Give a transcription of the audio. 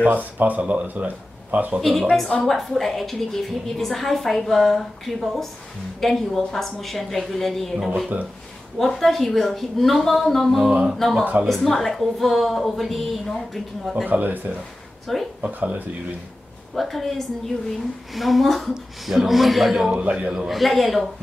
Pass a lot also, right? Pass water a lot. It depends on what food I actually give him. If it's a high fiber kibbles, then he will pass motion regularly in a way. No water. Water he will. He, normal, normal, No, normal. It's What colour is it? not like overly, drinking water. What colour is it? Sorry? What colour is the urine? What color is urine? Normal. Yellow, Normal yellow. light yellow, light yellow. Light yellow.